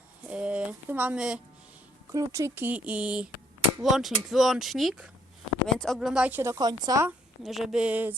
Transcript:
Tu mamy kluczyki i włącznik, wyłącznik, więc oglądajcie do końca, żeby